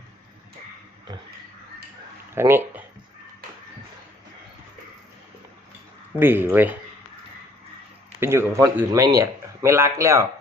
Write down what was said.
ทางนี้ ดื้อเว้ย ไปอยู่กับคนอื่นไหมเนี่ย ไม่รักแล้ว